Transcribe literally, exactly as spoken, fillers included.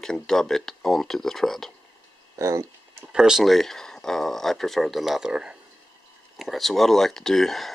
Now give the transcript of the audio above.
You can dub it onto the thread. And personally, uh, I prefer the latter. Alright, so what I like to do